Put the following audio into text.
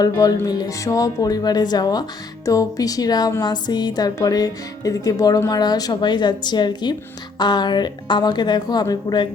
বল মিলে সপরিবারে যাওয়া। তো পিসিরা, মাসি, তারপরে এদিকে বড় মারা সবাই যাচ্ছে আর কি। আর আমাকে দেখো, আমি পুরো।